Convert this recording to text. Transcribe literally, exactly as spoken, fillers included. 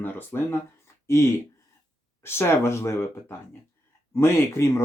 Рослина. І ще важливе питання. Ми, крім